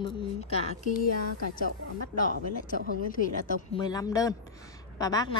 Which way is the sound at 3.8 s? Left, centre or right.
Centre.